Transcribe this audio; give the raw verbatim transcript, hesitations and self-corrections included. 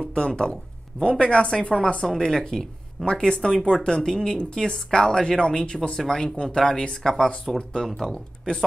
Tântalo. Vamos pegar essa informação dele aqui. Uma questão importante, em que escala geralmente você vai encontrar esse capacitor tântalo? Pessoal,